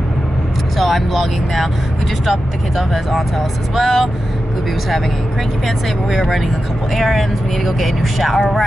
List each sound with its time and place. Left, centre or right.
0.7 s speech: centre
2.9 s speech: centre
6.0 s speech: centre